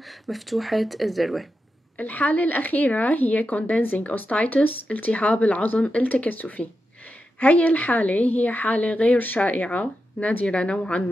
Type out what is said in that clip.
مفتوحة الذروة. الحالة الأخيرة هي condensing osteitis، التهاب العظم التكثفي. هي الحالة هي حالة غير شائعة، نادرة نوعا.